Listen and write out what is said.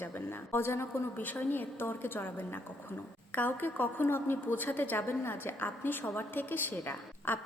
যাবেন না। অজানা কোনো বিষয় নিয়ে তর্কে জড়াবেন না কখনো। কাউকে কখনো আপনি বোঝাতে যাবেন না যে আপনি সবার থেকে সেরা।